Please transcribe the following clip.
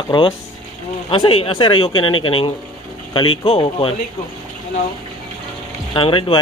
Cross. Asay Ryukin ani kaning kaliko o kuan? Kaliko. Ano? Ang red.